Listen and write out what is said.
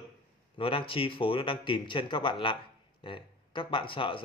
Nó đang chi phối, nó đang kìm chân các bạn lại. Đấy. Các bạn sợ.